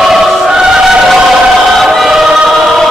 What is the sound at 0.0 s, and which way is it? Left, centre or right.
Choir, centre.